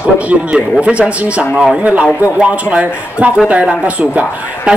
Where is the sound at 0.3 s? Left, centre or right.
Right.